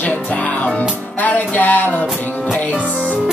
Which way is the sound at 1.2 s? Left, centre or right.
Left.